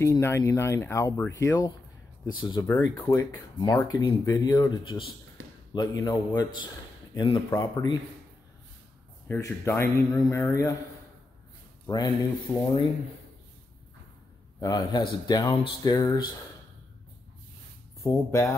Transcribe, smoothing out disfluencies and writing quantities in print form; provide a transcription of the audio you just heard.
99 Alberhill. This is a very quick marketing video to just let you know what's in the property. Here's your dining room area, brand new flooring. It has a downstairs full bath.